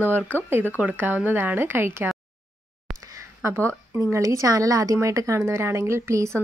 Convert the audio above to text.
ഇത് കൊടുക്കാവുന്നതാണ്, കഴിക്കാം. അപ്പോൾ നിങ്ങൾ ഈ ചാനൽ ആദ്യമായിട്ട് കാണുന്നവരാണെങ്കിൽ പ്ലീസ്.